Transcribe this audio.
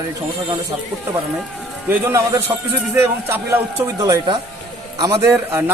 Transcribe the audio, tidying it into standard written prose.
সমস্যার কারণে স্যার করতে পারে নাই। তো এই জন্য আমাদের সব কিছু দিছে। এবং চাপিলা উচ্চ বিদ্যালয় এটা আমাদের।